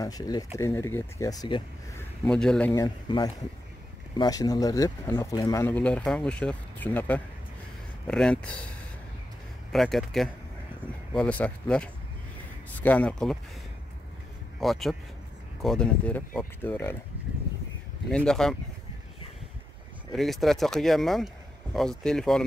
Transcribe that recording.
Shu elektr energetikasiga mo'ljallangan mashinalar deb anaqa qilyapman. Mana bular ham o'sha shunaqa rent prokatga velosipedlar skaner qilib ochib, kodini terib olib ketaveradi. Menda ham registratsiya qilganman. Hozir telefonim.